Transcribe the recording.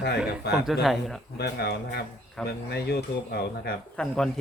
ท้ายกับฝาก ผมจะถ่ายอยู่แล้ว เบิ่งเอานะครับ ครับ เบิ่งใน YouTube เอานะครับ ท่านก่อน